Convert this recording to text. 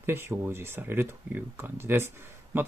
て表示されるという感じです。ま